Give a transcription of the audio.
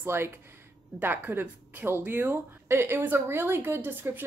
Like, that could have killed you. It was a really good description.